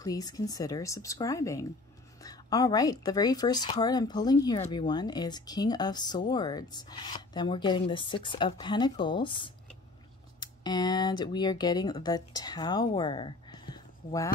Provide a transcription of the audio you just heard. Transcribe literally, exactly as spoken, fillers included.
Please consider subscribing. All right, the very first card I'm pulling here, everyone, is King of Swords. Then we're getting the Six of Pentacles, and we are getting the Tower. Wow.